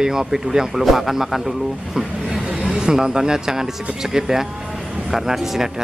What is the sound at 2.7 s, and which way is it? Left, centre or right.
Speech, right.